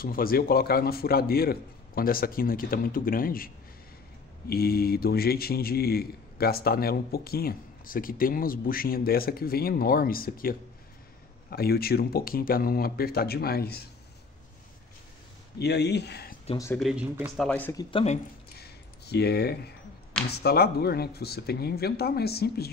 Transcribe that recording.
Costumo fazer, eu coloco ela na furadeira quando essa quina aqui tá muito grande e dou um jeitinho de gastar nela um pouquinho. Isso aqui tem umas buchinhas dessa que vem enorme, isso aqui, ó. Aí eu tiro um pouquinho para não apertar demais. E aí tem um segredinho para instalar isso aqui também, que é instalador, né? Que você tem que inventar, mas é simples.